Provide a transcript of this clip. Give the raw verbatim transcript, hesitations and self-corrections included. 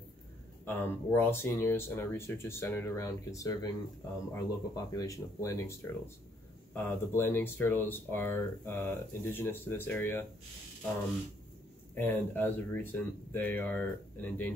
Um, we're all seniors, and our research is centered around conserving um, our local population of Blanding's turtles. Uh, the Blanding's turtles are uh, indigenous to this area, um, and as of recent, they are an endangered.